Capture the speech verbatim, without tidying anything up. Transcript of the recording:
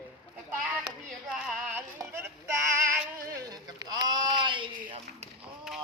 ตากับพี่รานน้ำตาลกับอ้อย.